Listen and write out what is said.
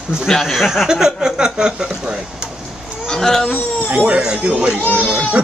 We're down here. Right. Boy, get away.